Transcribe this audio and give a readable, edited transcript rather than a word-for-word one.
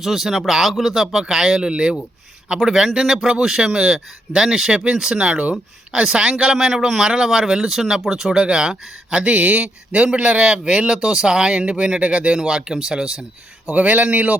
చూసినప్పుడు ఆకులు తప్ప కాయలు లేవు. అప్పుడు వెంటనే ప్రభు దాన్ని శపించినాడు. అది సాయంకాలం అయినప్పుడు మరల వారు వెళ్ళుచున్నప్పుడు చూడగా అది దేవుని బిడ్డలారా వేళ్ళతో సహా ఎండిపోయినట్టుగా దేవుని వాక్యం సెలవుస్తుంది. ఒకవేళ నీలో